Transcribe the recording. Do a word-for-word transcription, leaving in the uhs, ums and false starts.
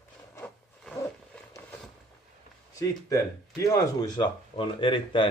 Sitten hihansuissa on erittäin